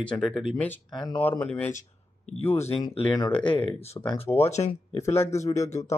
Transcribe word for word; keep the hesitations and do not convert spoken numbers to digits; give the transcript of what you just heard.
Generated image and normal image using Leonardo A I. So thanks for watching. If you like this video, give thumbs